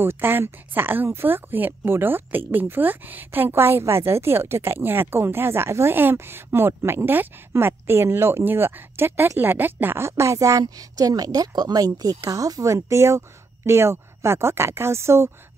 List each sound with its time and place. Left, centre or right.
0.0 s a woman's voice: right